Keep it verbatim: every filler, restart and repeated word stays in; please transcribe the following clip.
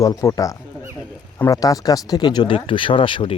গল্পটা আমরা তার কাছ থেকে যদি একটু সরাসরি।